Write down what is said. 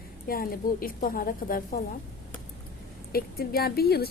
Yani bu ilkbahara kadar falan ektim. Yani bir yıl.